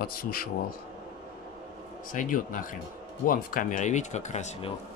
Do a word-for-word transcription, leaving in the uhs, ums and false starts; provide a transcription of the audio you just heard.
Подсушивал. Сойдет нахрен. Вон в камере, видите, как красили.